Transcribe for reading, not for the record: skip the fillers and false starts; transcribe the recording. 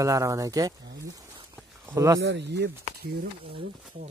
Mana aka. Xullas yeb, terib olib.